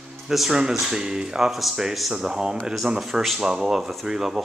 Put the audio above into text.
This room is the office space of the home. It is on the first level of a three-level